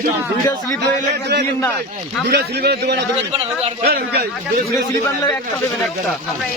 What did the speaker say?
দুইটা স্লিপ লইলে দিন না, দুইটা স্লিপ দেবো না, দুইটা স্লিপ আনলে একটা দেবেন একটা।